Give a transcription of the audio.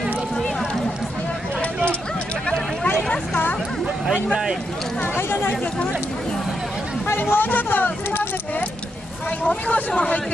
入りますか？入んない。入らないで。はい、もうちょっと狭めて。はい、おみこしも入って。